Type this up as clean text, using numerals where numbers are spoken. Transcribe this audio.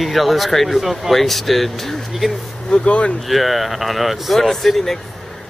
$80 credit wasted. You can. We'll go and Yeah, I know. It sucks. go in the city next.